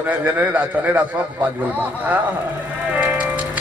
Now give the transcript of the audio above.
जनेरा चनेरा सब बाज गेल बा।